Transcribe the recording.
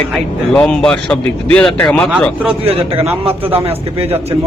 লম্বা সব দিক দিয়ে 2000 টাকা মাত্র। মাত্র 2000 টাকা, নাম মাত্র দামে আজকে পেয়ে যাচ্ছেন।